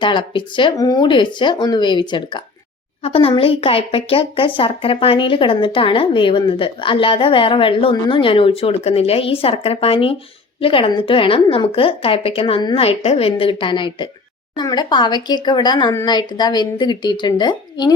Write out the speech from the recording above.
തിളപ്പിച്ച് മൂടി വെച്ച് ഒന്ന് വേവിച്ചെടുക്കാം. അപ്പം നമ്മൾ ഈ കയ്പ്പയ്ക്കൊക്കെ ശർക്കരപ്പാനിയിൽ കിടന്നിട്ടാണ് വേവുന്നത്, അല്ലാതെ വേറെ വെള്ളമൊന്നും ഞാൻ ഒഴിച്ചു കൊടുക്കുന്നില്ല. ഈ ശർക്കരപ്പാനിയിൽ കിടന്നിട്ട് വേണം നമുക്ക് കയ്പ്പയ്ക്ക നന്നായിട്ട് വെന്ത് കിട്ടാനായിട്ട്. നമ്മുടെ പാവയ്ക്കൊക്കെ ഇവിടെ നന്നായിട്ട് ഇതാ വെന്ത് കിട്ടിയിട്ടുണ്ട്. ഇനി